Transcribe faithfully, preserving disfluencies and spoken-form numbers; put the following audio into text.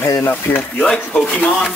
Heading up here. You like Pokemon?